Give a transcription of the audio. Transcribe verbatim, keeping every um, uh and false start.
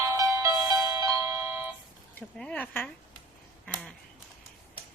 จบแล้วเหรอคะ อ่า